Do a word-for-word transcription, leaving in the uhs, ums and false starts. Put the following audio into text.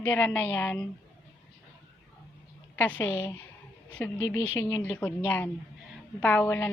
Dira na yan kasi subdivision yung likod niyan. Bawal na.